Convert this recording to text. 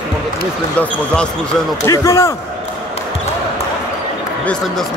Mislim da smo zasluženo pobedili. Nikola! Mislim da smo